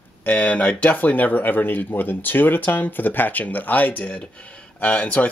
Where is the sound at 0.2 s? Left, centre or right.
Left.